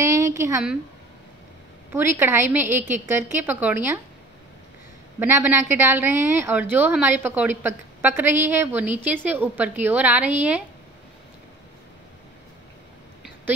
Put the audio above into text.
हैं कि हम पूरी कढ़ाई में एक एक करके पकौड़ियाँ बना बना के डाल रहे हैं और जो हमारी पकौड़ी पक रही है वो नीचे से ऊपर की ओर आ रही है। तो।